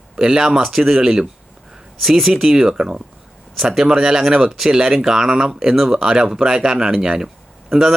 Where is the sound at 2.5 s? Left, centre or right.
Right.